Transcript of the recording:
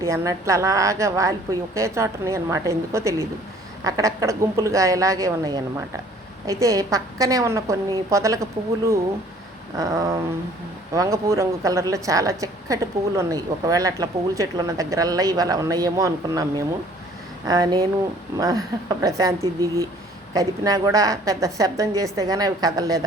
అన్నట్లు అలాగా వాలిపోయి ఒకే చోట ఉన్నాయి అన్నమాట. ఎందుకో తెలియదు, అక్కడక్కడ గుంపులుగా ఇలాగే ఉన్నాయి అన్నమాట. అయితే పక్కనే ఉన్న కొన్ని పొదలకు పువ్వులు వంగపువ్వు రంగు కలర్లో చాలా చక్కటి పువ్వులు ఉన్నాయి. ఒకవేళ అట్లా పువ్వుల చెట్లు ఉన్న దగ్గరల్లా ఇవాళ ఉన్నాయేమో అనుకున్నాం మేము. నేను మా ప్రశాంతి దిగి కదిపినా కూడా పెద్ద శబ్దం చేస్తే కానీ అవి కదలలేదు.